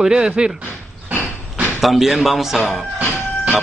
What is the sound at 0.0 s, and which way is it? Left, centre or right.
Speech, centre.